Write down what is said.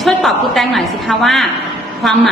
ช่วยตอบครูแตงหน่อยสิคะว่า ความหมาย